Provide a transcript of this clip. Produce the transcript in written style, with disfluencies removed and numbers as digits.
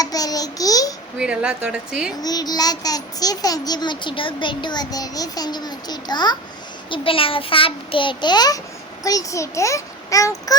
பெருக்கி வீடெல்லாம் தொடச்சி வீடெல்லாம் தச்சு செஞ்சு முடிச்சிட்டோம். பெட்டு உதறி செஞ்சு முடிச்சிட்டோம். இப்போ நாங்கள் சாப்பிட்டுட்டு குளிச்சுட்டு நாங்கள்.